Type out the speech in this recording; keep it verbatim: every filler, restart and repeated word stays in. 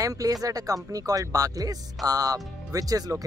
I am placed at a company called Barclays, uh, which is located